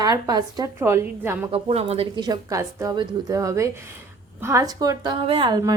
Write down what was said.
4-5টা ট্রলির জামা কাপড় আমাদেরকে সব কাচতে হবে, ধুতে হবে, ভাঁজ করতে হবে, আলমারি।